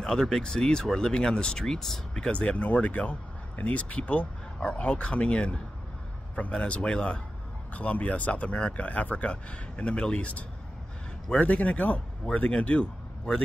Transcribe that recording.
Other big cities who are living on the streets because they have nowhere to go. And these people are all coming in from Venezuela, Colombia, South America, Africa, and the Middle East. Where are they going to go? What are they going to do? Where are they